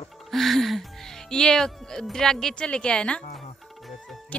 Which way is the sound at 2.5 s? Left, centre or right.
Left.